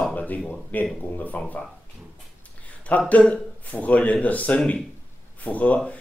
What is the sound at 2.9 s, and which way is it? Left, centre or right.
Speech, left.